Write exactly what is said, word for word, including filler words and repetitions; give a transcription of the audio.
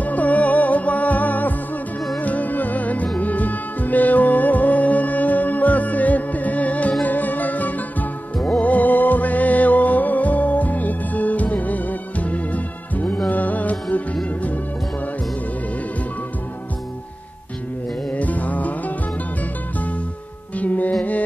葉すぐに目を潤ませて俺を見つめてうなずくお前。決めた決め。